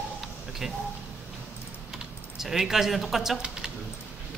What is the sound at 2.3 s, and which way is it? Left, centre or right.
A man's voice, centre.